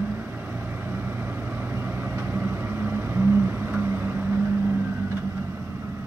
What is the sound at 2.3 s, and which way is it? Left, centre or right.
Vehicle, right.